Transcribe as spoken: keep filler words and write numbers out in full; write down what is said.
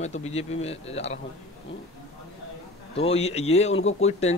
मैं तो बीजेपी में जा रहा हूँ। तो ये, ये उनको कोई टेंशन।